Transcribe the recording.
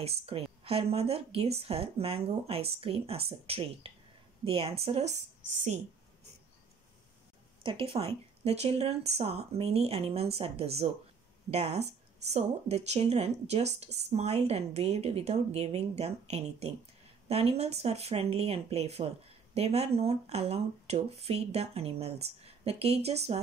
Ice cream. Her mother gives her mango ice cream as a treat. The answer is C. 35. The children saw many animals at the zoo. Dash. So the children just smiled and waved without giving them anything. The animals were friendly and playful. They were not allowed to feed the animals. The cages were